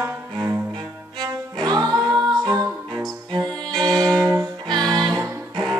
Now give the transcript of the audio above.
Mountain.